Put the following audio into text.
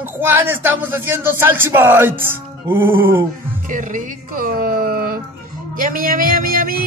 Juan, estamos haciendo Salsibites. ¡Qué rico! Yummy, yummy, yummy, yummy.